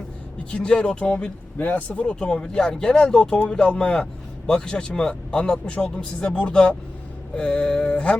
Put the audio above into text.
İkinci el otomobil veya sıfır otomobil, yani genelde otomobil almaya bakış açımı anlatmış oldum size burada. Hem